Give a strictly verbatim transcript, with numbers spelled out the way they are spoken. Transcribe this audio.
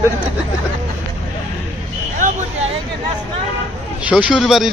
শ্বশুর বাড়ির।